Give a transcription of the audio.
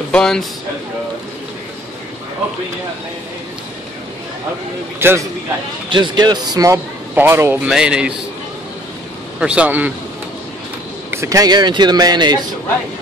Buns. Just get a small bottle of mayonnaise or something. Because I can't guarantee the mayonnaise.